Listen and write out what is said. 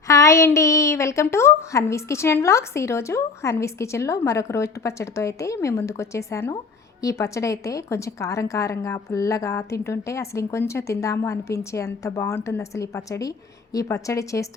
Hi అండి, welcome to Hanvi's kitchen and vlogs. ఈరోజు హన్వీస్ కిచెన్లో మరొక రోటి పచ్చడితో అయితే మేము ముందుకు వచ్చేసాను. ఈ పచ్చడి అయితే కొంచెం కారం కారంగా పుల్లగా తింటుంటే అసలు ఇంకొంచెం తిందాము అనిపించే అంత బాగుంటుంది అసలు ఈ పచ్చడి. ఈ పచ్చడి చేస్తూ.